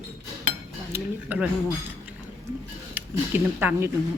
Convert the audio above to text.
หวานไปนิด อร่อยทั้งหมด กินน้ำตาลนิดหนึ่ง